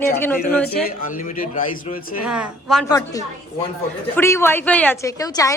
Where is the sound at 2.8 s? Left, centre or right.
Centre.